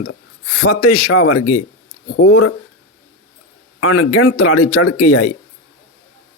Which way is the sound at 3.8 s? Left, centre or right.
Left.